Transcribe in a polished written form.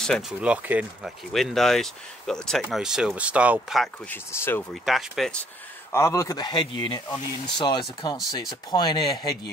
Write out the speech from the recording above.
Central locking, lucky windows. Got the Technosilver style pack, which is the silvery dash bits. I'll have a look at the head unit on the inside. I can't see. It's a Pioneer head unit.